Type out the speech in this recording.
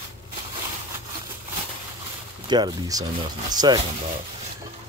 Gotta be something else in the second box.